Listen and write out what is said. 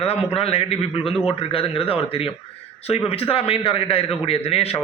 தான் முக்கு நாள் நெகட்டிவ் பீப்புளுக்கு வந்து ஓட்டு இருக்காதுங்கிறது அவர் தெரியும். ஸோ இப்போ விசித்ரா மெயின் டார்கெட்டாக இருக்கக்கூடிய தினேஷ்.